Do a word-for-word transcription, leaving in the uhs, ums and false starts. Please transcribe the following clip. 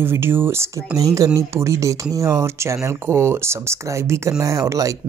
Video skip नहीं करनी, पूरी देखनी है और चैनल को सब्सक्राइब भी करना है और लाइक।